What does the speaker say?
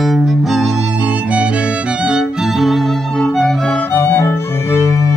(no speech)